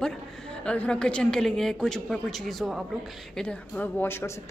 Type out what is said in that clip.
पर थोड़ा किचन के लिए कुछ ऊपर कोई चीज़ हो आप लोग इधर वॉश कर सकते।